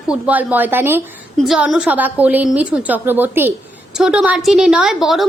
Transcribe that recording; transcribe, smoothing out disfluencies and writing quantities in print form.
Football ময়দানে জনসভা করলেন মিঠুন চক্রবর্তী। ছোট মার্জিনে নয়, বড়।